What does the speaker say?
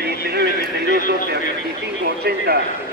19, 32, 12 a 25, 80.